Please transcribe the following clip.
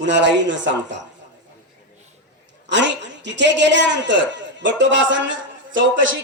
कुणालाही न सांगता. आणि तिथे गेल्यानंतर भट्टोबासांना चौकशी.